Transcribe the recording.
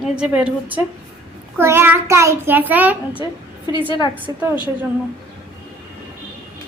এই যে বের হচ্ছে। কই আঁকাই গেছে। এই যে ফ্রিজে রাখছি তো সেজন্য।